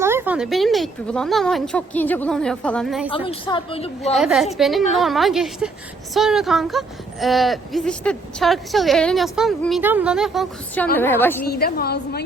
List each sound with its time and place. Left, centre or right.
0.0 s speech: centre
3.1 s a woman's voice: centre
4.1 s a woman's voice: centre
11.4 s a woman's voice: left